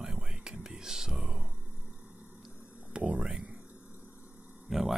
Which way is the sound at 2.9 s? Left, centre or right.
Centre.